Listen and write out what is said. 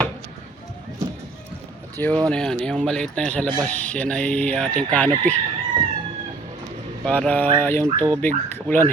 At yun, ayan, yung maliit na yan sa labas, yan ay ating canopy. Para yung tubig ulan.